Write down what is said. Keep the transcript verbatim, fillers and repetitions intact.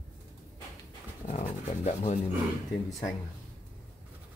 À, cần đậm hơn thì mình thêm tí xanh.